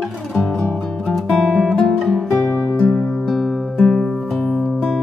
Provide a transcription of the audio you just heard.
(no speech)